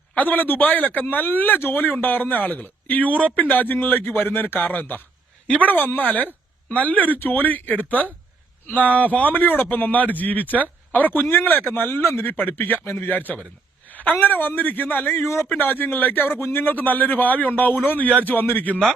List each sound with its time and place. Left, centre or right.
0.2 s speech: left
15.2 s a man's voice: left
15.5 s speech: left